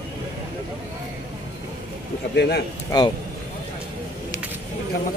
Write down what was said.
Wngkha ble na? Oh.